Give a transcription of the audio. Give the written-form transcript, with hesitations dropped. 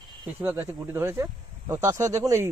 বেশিরভাগ গাছে গুটি ধরেছে। এবং তার সাথে দেখুন এই।